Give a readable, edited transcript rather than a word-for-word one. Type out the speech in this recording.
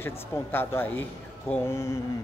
Despontado aí com